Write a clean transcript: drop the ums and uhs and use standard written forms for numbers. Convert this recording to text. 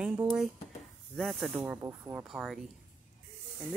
Game Boy. That's adorable for a party. And